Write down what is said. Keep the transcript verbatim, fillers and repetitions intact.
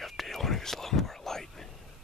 Update, I want to get a little more light.